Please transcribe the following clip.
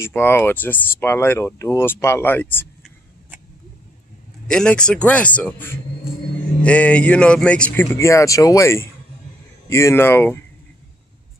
Bar or just a spotlight or dual spotlights, it looks aggressive. And, you know, it makes people get out your way. You know.